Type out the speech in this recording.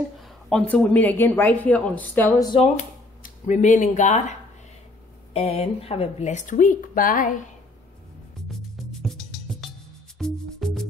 Until we meet again right here on Stella's Zone, remain in God and have a blessed week. Bye.